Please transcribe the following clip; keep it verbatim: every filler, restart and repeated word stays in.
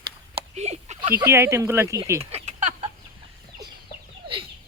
কি কি আইটেমগুলো কি কি?